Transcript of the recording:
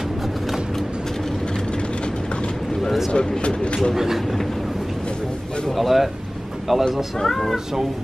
Ale zase, jako jsou.